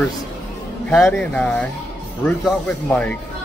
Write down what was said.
Patty and I, Brew Talk with Mike.